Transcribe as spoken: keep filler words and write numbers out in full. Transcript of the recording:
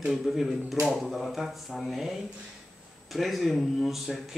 Beveva il brodo dalla tazza lei prese un non so che.